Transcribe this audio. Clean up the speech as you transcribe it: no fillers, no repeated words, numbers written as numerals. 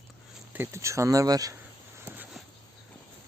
Tek tük çıkanlar var.